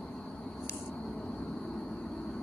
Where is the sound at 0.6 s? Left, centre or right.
Left.